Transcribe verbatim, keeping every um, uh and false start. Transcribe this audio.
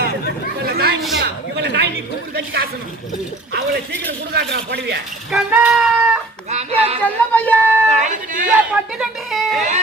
இவளை தான் நீ இவளை தான் நீ கும்பிடு கட்டி காசணும். அவளை சீக்கிரம் கொடுக்காதடா புடவைய. கண்ணா, என் செல்ல பையா, என் பட்டு கட்டி.